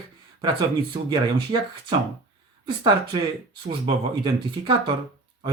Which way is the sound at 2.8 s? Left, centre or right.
Centre.